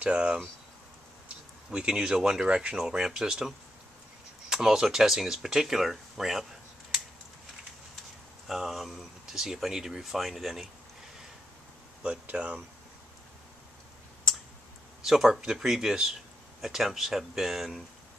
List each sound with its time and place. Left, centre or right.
0.0 s speech: centre
1.7 s speech: centre
8.5 s speech: centre
12.0 s speech: centre
15.0 s speech: centre